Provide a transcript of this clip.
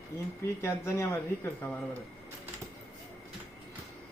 ইমপি cat জানি আমার recall খাবার।